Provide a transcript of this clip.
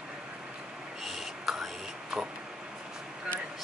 いい子いい子。